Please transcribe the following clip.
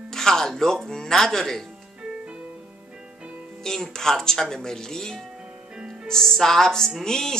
تعلق نداره. این پرچم ملی سبز نیست.